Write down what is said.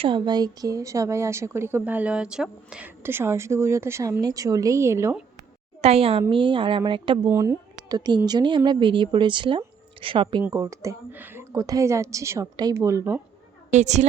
সবাইকে, সবাই আশা করি খুব ভালো আছো। তো সরস্বতী পুজো তো সামনে চলেই এলো, তাই আমি আর আমার একটা বোন, তো তিনজনেই আমরা বেরিয়ে পড়েছিলাম শপিং করতে। কোথায় যাচ্ছি সবটাই বলবো। গেছিলাম।